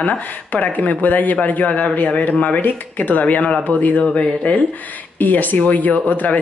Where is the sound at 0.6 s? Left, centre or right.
Left.